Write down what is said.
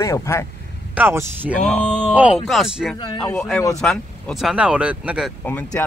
有拍，够型哦，哦，够型啊！我传到我的那个我们家。